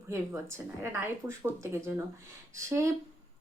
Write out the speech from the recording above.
ভেবে পাচ্ছে না। এটা নারী পুরুষ প্রত্যেকের জন্য। সে।